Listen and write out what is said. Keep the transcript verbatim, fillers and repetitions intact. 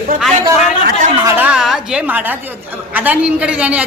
आणि आता म्हाडा जे म्हाडा अदानींकडे देण्यात.